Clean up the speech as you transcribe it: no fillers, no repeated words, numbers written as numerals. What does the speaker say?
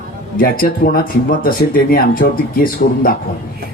ज्याच्यात कोणात हिंमत असेल त्यांनी आमच्यावरती केस करून दाखवा.